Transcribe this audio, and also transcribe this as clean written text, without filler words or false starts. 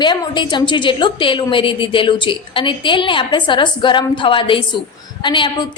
2 મોટી ચમચી જેટલું તેલ ઉમેરી દીધેલું છે અને તેલને આપણે સરસ ગરમ થવા દઈશું અને આપણું.